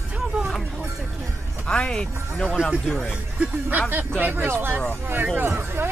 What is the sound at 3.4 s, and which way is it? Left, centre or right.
Speech, centre.